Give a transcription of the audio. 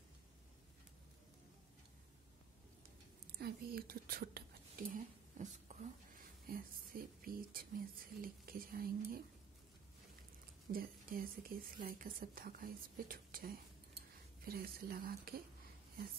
अभी ये जो छोटा पट्टी है उसको ऐसे बीच में से लेके जाएंगे, जैसे कि सिलाई का सब धागा इस पे छुप जाए। फिर ऐसे लगा के ऐसे।